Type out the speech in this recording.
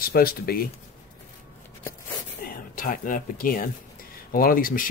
Supposed to be. And tighten it up again. A lot of these machines.